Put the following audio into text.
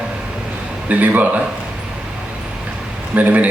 ദിലീപാണ്. Many many.